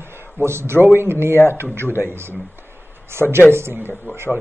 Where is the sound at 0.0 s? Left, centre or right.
Right.